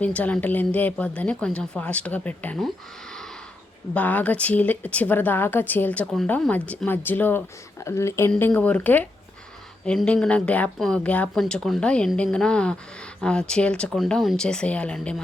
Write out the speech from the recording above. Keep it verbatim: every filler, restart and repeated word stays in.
చూపించాలంటే లెందీ అయిపోద్దని కొంచెం ఫాస్ట్గా పెట్టాను. బాగా చీలి చివరి దాకా చీల్చకుండా మధ్య మధ్యలో ఎండింగ్ వరకే, ఎండింగ్న గ్యాప్ గ్యాప్ ఉంచకుండా, ఎండింగ్న చీల్చకుండా ఉంచేసేయాలండి.